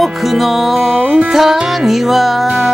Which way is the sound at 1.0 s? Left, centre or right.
Centre.